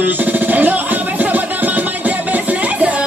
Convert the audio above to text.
No, I rest with my mind your business.